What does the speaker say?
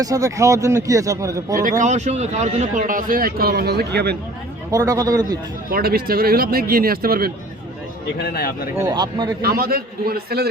এর সাথে খাওয়ার জন্য কি আছে আপনার কাছে? পরোটা? এটা খাওয়ার সময় খাওয়ার জন্য পরোটা আছে, এক কলা মাংস আছে, কি খাবেন? পরোটা কত করে পিস? পরোটা 20 টাকা করে। এগুলো আপনি গিয়ে নিয়ে আসতে পারবেন। এখানে নাই আপনার? ও, আপনার এখানে? আমাদের দোকানের ছেলেদের।